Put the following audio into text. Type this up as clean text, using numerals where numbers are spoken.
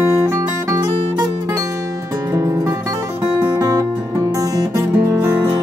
(no speech)